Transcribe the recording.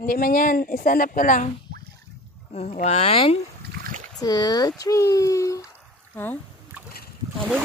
Hindi man yan. Stand up ka lang. 1, 2, 3. Ha?